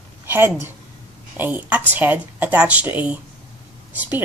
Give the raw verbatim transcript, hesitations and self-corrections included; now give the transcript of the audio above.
head, a axe head attached to a spear.